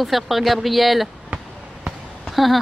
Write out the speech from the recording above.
Offert par Gabriel.